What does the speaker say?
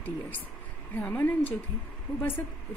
Tears. Ramanand जो थे वो बस अब।